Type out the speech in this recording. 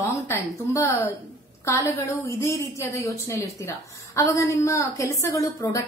Long time, ತುಂಬಾ ಕಾಲಗಳು ಇದೇ ರೀತಿಯಾದ ಯೋಚನೆಯಲ್ಲಿ ಇರ್ತೀರಾ. ಅವಾಗ ನಿಮ್ಮ ಕೆಲಸಗಳು ಪ್ರೊಡಕ್ಟ್.